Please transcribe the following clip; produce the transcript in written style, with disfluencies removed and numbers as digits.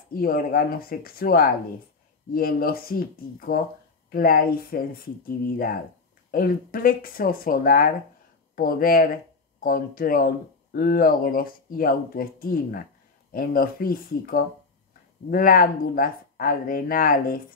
y órganos sexuales, y en lo psíquico, clarisensitividad. El plexo solar, poder, control, logros y autoestima. En lo físico, glándulas adrenales,